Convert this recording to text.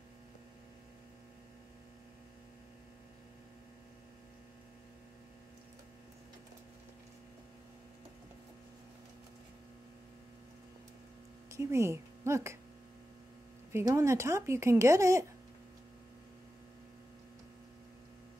Kiwi, look. If you go on the top, you can get it.